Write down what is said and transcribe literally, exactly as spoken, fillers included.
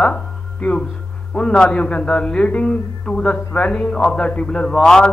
Tubes, उन नालियों के अंदर, leading to the swelling of the tubular wall।